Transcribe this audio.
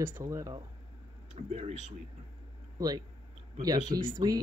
Just a little. Very sweet. Like, but yucky sweet.